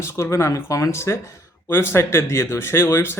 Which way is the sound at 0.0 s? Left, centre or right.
Left.